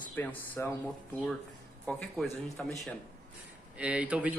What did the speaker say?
Suspensão, motor, qualquer coisa a gente tá mexendo. Então o vídeo